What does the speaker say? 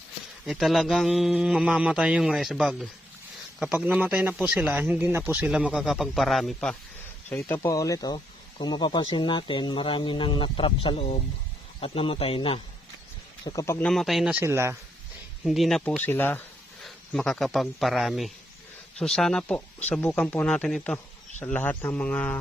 Ay talagang mamamatay yung rice bag. Kapag namatay na po sila, hindi na po sila makakapagparami pa. So ito po ulit oh, kung mapapansin natin, marami nang natrap sa loob at namatay na. So kapag namatay na sila, hindi na po sila makakapagparami. So sana po, subukan po natin ito sa lahat ng mga